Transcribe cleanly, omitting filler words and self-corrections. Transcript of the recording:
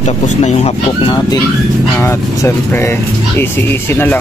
Tapos na yung half cook natin at siyempre easy easy na lang.